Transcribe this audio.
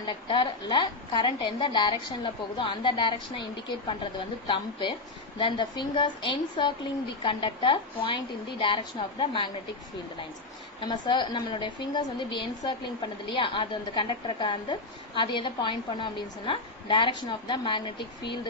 கண்டக்டர்ல current எந்த டைரக்ஷன்ல போகுதோ அந்த டைரக்ஷனை இண்டிகேட் பண்றது வந்து thumb. Then the fingers encircling the conductor point in the direction of the magnetic field lines. நம்மளுடைய ஃபிங்கர்ஸ் வந்து இப்படி என்சர்க்லிங் பண்ணுது இல்லையா, அது அந்த கண்டக்டருக்கு வந்து அது எதை பாயிண்ட் பண்ணும் அப்படின்னு சொன்னா direction of the magnetic field.